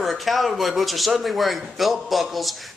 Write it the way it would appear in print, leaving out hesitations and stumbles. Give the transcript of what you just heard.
Or cowboy boots are suddenly wearing belt buckles.